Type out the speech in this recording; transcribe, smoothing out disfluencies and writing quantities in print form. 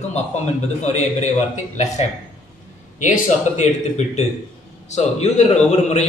அப்பம் என்பதற்கும் ஒரே எபிரேய வார்த்தை லெஹெம். இயேசு அப்பத்தை எடுத்து பிட்டு. ஸோ யூதர்கள் ஒவ்வொரு முறையும்